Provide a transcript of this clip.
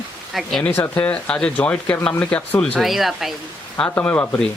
એની સાથે આ જે જોઈન્ટ કેર નામની કેપ્સ્યુલ છે, એ વાપરી. આ તમે વાપરી.